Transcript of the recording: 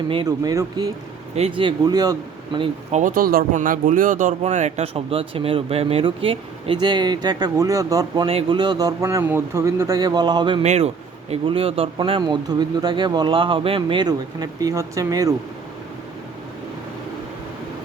মেরু। মেরু কি? এই যে গোলীয় মানে অবতল দর্পণ না, গোলীয় দর্পণের একটা শব্দ আছে মেরু। মেরু কি? এই যে এটা একটা গোলীয় দর্পণ, এই গোলীয় দর্পণের মধ্যবিন্দুটাকে বলা হবে মেরু। এই গোলীয় দর্পণের মধ্যবিন্দুটাকে বলা হবে মেরু। এখানে পি হচ্ছে মেরু।